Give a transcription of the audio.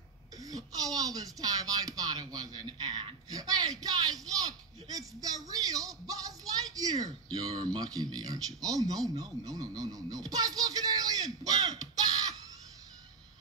Oh, all this time I thought it was an act. Hey, guys, look! It's the real Buzz Lightyear! You're mocking me, aren't you? Oh, no, no, no, no, no, no, no. Buzz, look, an alien! Where? Ah!